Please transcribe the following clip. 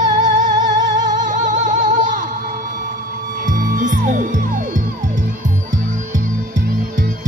Let's go.